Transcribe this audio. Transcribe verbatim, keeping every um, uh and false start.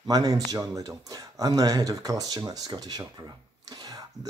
My name's John Liddell. I'm the head of costume at Scottish Opera.